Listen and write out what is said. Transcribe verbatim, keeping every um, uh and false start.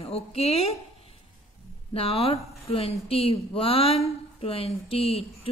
Okay. Now twenty-one, twenty-two.